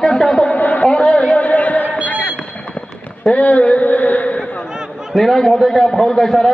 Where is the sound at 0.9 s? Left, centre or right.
Left.